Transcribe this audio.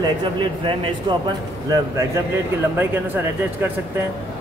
हेक्साब्लेड frame है, इसको अपन हेक्साब्लेड की लंबाई के अनुसार एडजस्ट कर सकते हैं।